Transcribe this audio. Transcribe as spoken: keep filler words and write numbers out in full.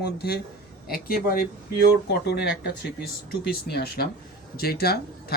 মধ্যে একেবারে পিওর কটনের একটা three piece, two piece নিয়ে আসলাম, যেটা।